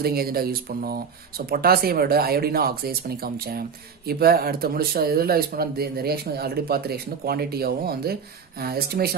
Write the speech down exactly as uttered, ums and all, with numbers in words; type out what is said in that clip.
ஏஜென்ட்டாக use பண்ணோம். So பொட்டாசியமோட அயோடினா ஆக்சைஸ் பண்ணி காமிச்சேன். இப்போ அடுத்த முடிச்ச இதில் யூஸ் பண்ண இந்த ரியாக்ஷன் ஆல்ரெடி பார்த்த ரியாக்ஷன் குவான்டிட்டியாகவும் வந்து எஸ்டிமேஷன்.